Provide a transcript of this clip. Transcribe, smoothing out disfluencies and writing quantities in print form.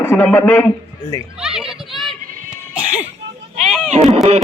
Number নেই।